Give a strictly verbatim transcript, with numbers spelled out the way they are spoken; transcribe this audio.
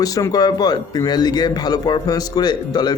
পরিশ্রম করার পর প্রিমিয়ার লিগে ভালো পারফরমেন্স করে দলের।